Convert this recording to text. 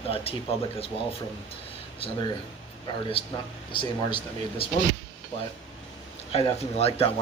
TeePublic as well from this other artist, not the same artist that made this one, but I definitely like that one.